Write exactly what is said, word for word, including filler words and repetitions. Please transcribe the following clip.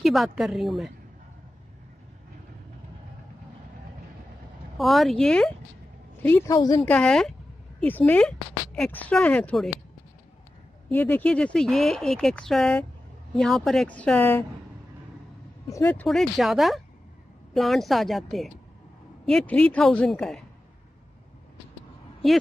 की बात कर रही हूँ मैं। और ये थ्री थाउजेंड का है, इसमें एक्स्ट्रा है थोड़े। ये देखिए, जैसे ये एक एक्स्ट्रा है, यहाँ पर एक्स्ट्रा है, इसमें थोड़े ज़्यादा प्लांट्स आ जाते हैं। ये थ्री थाउजेंड का है। ये।